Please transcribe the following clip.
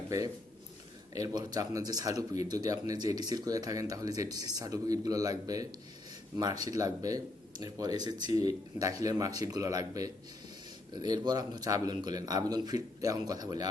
এরপর হচ্ছে আপনার যে সার্টিফিকেট, যদি আপনি জেডিসির করে থাকেন তাহলে জেডিসির সার্টিফিকেটগুলো লাগবে, মার্কশিট লাগবে, এরপর এসএসসি দাখিলের মার্কশিটগুলো লাগবে। এরপর আপনি হচ্ছে আবেদন করলেন, আবেদন ফি এখন কথা বলি।